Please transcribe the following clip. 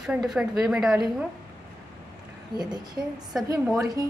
Different different way में डाली हूँ। ये देखिए सभी मोर ही।